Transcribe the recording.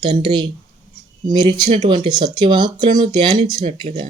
తండ్రి, మీరిచ్చినటువంటి సత్యవాక్కులను ధ్యానించినట్లుగా.